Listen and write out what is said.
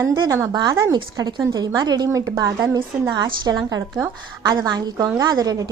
வந்து நம்ம பாதாம் மிக்ஸ் கிடைக்கும் தெரியுமா? ரெடிமேட் பாதாம் மிக்ஸ் இந்த ஆச்சிலெல்லாம் கிடைக்கும். அதை வாங்கிக்கோங்க. அது 2.